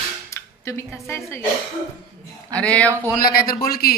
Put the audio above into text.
तुम्ही कसं आहे सगळे? अरे, या फोनला काय तर बोल की.